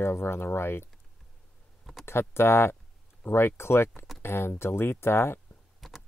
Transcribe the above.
Over on the right. Cut that, right click and delete that.